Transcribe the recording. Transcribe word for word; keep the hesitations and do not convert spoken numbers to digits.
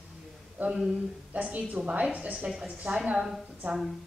Ähm, das geht so weit, dass vielleicht als kleiner sozusagen